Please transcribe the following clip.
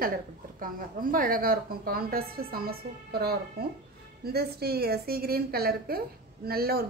Colour கொடுத்துருக்காங்க. ரொம்ப அழகாக இருக்கும். கான்ட்ராஸ்ட்டு செம்ம சூப்பராக இருக்கும். இந்த சீ கிரீன் கலருக்கு நல்ல ஒரு